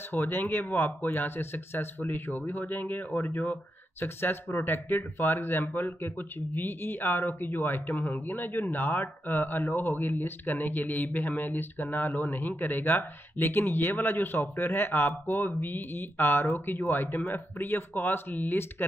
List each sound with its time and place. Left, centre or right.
0.1 s speech: left